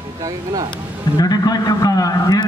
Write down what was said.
ᱱᱚᱰᱮ ᱠᱷᱚᱱ ᱱᱚᱝᱠᱟ ᱧᱮᱞ।